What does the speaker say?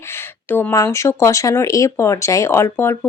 তো মাংস কষানোর এ পর্যায়ে অল্প অল্প